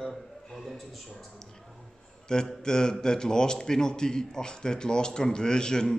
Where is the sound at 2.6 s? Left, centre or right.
Centre.